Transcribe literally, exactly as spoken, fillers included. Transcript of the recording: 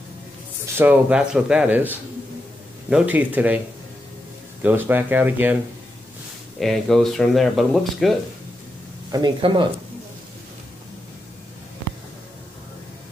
So that's what that is. No teeth today. Goes back out again and goes from there. But it looks good. I mean, come on.